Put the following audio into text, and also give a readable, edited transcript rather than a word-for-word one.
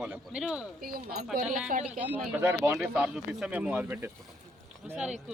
మీరు ఒకసారి boundary sir చూపిస్తే మేము అది పెట్టేసుకుంటాం. ఒకసారి.